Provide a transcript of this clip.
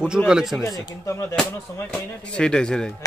প্রচুর কালেকশন এসেছে, কিন্তু আমরা দেখানোর সময় পাই না, ঠিক আছে? সেটাই সেটাই।